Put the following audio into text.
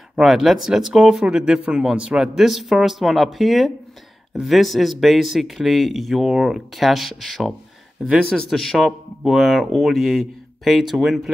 Right, let's go through the different ones. Right, this first one up here, this is basically your cash shop. This is the shop where all the pay-to-win